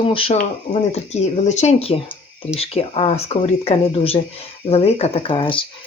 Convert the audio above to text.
Тому що вони такі величенькі трішки, а сковорідка не дуже велика така аж.